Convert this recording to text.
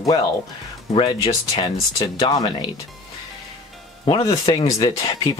Well, red just tends to dominate. One of the things that people